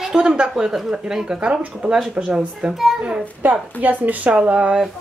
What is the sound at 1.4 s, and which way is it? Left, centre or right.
Speech, right.